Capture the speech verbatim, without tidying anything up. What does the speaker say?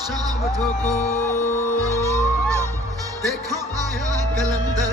शाम ठोको, देखो आया कलंदर।